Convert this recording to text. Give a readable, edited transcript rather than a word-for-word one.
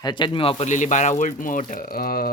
ह्याच्यात मी वापरलेली 12 volt motor.